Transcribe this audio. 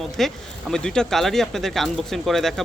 মধ্যে আমি দুইটা কালারই আপনাদেরকে আনবক্সিং করে দেখাবো।